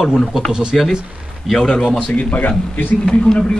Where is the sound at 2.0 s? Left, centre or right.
Left.